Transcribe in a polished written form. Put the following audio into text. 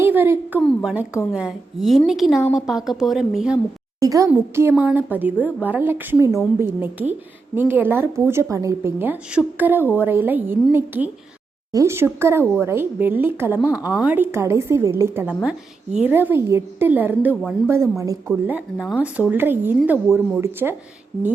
அனைவருக்கும் வணக்கங்க. இன்னைக்கு நாம் பார்க்க போகிற மிக மிக முக்கியமான பதிவு வரலட்சுமி நோன்பு. இன்னைக்கு நீங்கள் எல்லாரும் பூஜை பண்ணியிருப்பீங்க. சுக்கிர ஓரையில் இன்னைக்கு சுக்கிர ஓரை வெள்ளிக்கிழமை, ஆடி கடைசி வெள்ளிக்கிழமை இரவு 8லேருந்து 9 மணிக்குள்ளே நான் சொல்கிற இந்த ஒரு முடிச்ச.